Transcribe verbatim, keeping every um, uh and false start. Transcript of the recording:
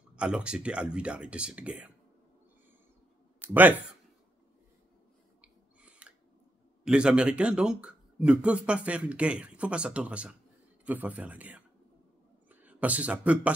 Alors que c'était à lui d'arrêter cette guerre. Bref, les Américains, donc, ne peuvent pas faire une guerre. Il ne faut pas s'attendre à ça. Ils ne peuvent pas faire la guerre. Parce que ça ne peut pas.